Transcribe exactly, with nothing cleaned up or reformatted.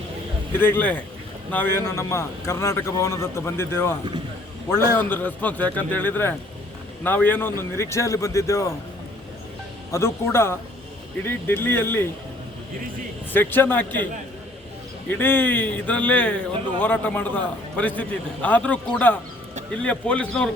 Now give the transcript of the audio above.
ಇದೀಗಲೇ ನಾವೇನು ನಮ್ಮ ಕರ್ನಾಟಕ ಭವನದತ್ತ ಬಂದಿದ್ದೇವೋ, ಒಳ್ಳೆಯ ಒಂದು ರೆಸ್ಪಾನ್ಸ್. ಯಾಕಂತ ಹೇಳಿದರೆ, ನಾವು ಏನೋ ಒಂದು ನಿರೀಕ್ಷೆಯಲ್ಲಿ ಬಂದಿದ್ದೇವೋ, ಅದು ಕೂಡ ಇಡೀ ಡೆಲ್ಲಿಯಲ್ಲಿ ಸೆಕ್ಷನ್ ಹಾಕಿ ಇಡೀ ಇದರಲ್ಲೇ ಒಂದು ಹೋರಾಟ ಮಾಡಿದ ಪರಿಸ್ಥಿತಿ ಇದೆ. ಆದರೂ ಕೂಡ ಇಲ್ಲಿಯ ಪೊಲೀಸ್ನವರು.